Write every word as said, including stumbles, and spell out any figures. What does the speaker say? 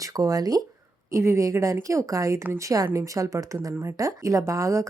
వేయించుకోవాలి. ఇవి వేగడానికి ఒక ఐదు నుంచి ఆరు నిమిషాలు పడుతుందన్నమాట. ఇలా బాగా.